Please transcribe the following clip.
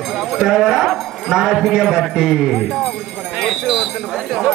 Favour of Narasingampatti.